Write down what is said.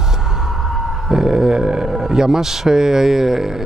Για μας.